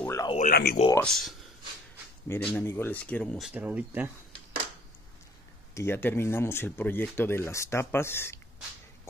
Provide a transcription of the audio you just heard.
Hola, hola amigos. Miren amigos, les quiero mostrar ahorita que ya terminamos el proyecto de las tapas.